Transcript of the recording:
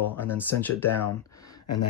And then cinch it down, and then